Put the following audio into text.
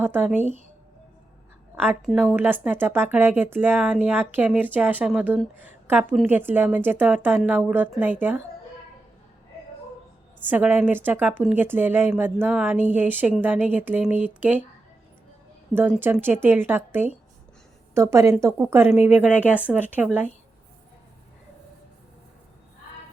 होता मी. 8-9 लसणाच्या पाकळ्या घेतल्या आणि अख्ख्या मिरच्या अशामधून कापून घेतल्या, म्हणजे तळताना उडत नाही त्या. सगळ्या मिरच्या कापून घेतलेल्या आहे मधनं. आणि हे शेंगदाणे घेतले मी इतके. 2 चमचे तेल टाकते. तोपर्यंत कुकर मी वेगळ्या गॅसवर ठेवला आहे.